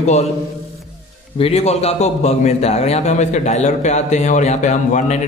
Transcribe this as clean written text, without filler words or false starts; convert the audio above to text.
Video call का आपको bug मिलता है। अगर यहाँ पे हम इसके डायलर पे आते हैं और यहाँ पे हम 198।